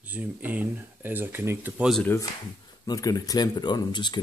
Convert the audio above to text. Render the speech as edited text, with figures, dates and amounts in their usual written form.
Zoom in as I connect the positive. I'm not going to clamp it on, I'm just going